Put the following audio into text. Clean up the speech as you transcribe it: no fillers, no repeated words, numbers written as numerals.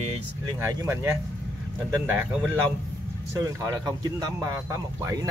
Liên hệ với mình nha. Mình tên Đạt ở Vĩnh Long, số điện thoại là 0983 817.